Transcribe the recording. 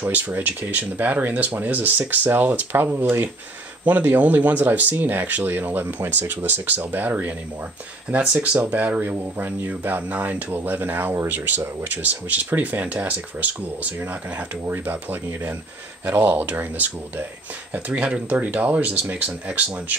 Choice for education. The battery in this one is a 6-cell. It's probably one of the only ones that I've seen actually in 11.6 with a 6-cell battery anymore. And that 6-cell battery will run you about 9 to 11 hours or so, which is pretty fantastic for a school. So you're not going to have to worry about plugging it in at all during the school day. At $330, this makes an excellent